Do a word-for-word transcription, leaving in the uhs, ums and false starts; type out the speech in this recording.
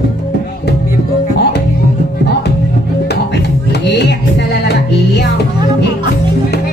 Oh, oh, oh, iya, la la la la, iya.